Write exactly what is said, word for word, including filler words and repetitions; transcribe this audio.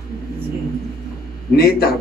Sí. Neta.